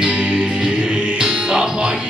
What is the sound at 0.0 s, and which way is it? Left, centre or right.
Music, right.